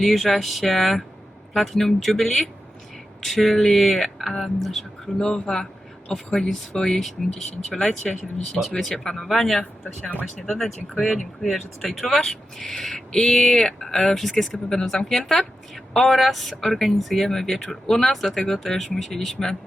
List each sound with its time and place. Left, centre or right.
0.0 s speech: centre
5.0 s speech: centre
8.6 s speech: centre
9.0 s speech: centre
10.0 s speech: left
10.4 s speech: centre